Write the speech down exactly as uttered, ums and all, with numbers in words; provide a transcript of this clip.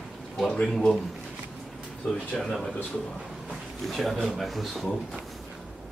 What ringworm? So we check under the microscope. Uh. We check under the microscope.